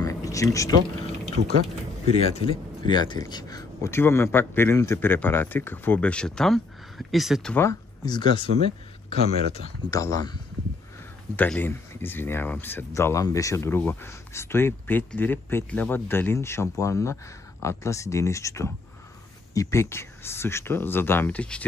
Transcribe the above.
И чимчето тука, приятели, приятелки. Отиваме пак перените препарати, какво беше там, и след това изгасваме камерата. Далан. Далин, извинявам се. Далан беше друго. 105 лири, 5 лева Далин шампуан на Атлас и Денисчето. Ипек също за дамите.